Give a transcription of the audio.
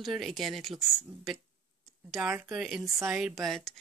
Again, it looks a bit darker inside, but